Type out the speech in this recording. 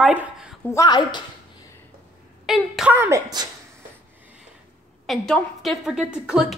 Like, and comment. And don't forget to click.